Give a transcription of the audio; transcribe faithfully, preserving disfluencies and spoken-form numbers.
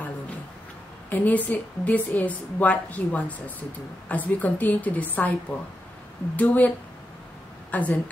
Follow me. And this, this is what He wants us to do. As we continue to disciple, do it as an